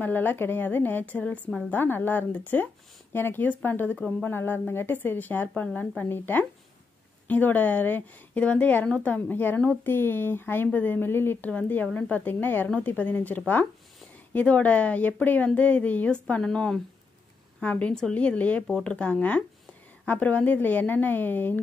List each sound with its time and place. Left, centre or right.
0.0 s a woman's voice: left